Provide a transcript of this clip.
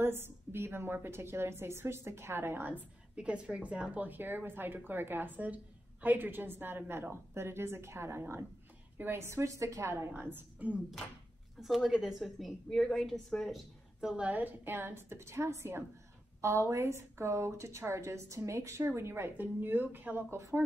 Let's be even more particular and say switch the cations, because for example, here with hydrochloric acid, hydrogen's not a metal, but it is a cation. You're going to switch the cations. So look at this with me. We are going to switch the lead and the potassium. Always go to charges to make sure when you write the new chemical formula.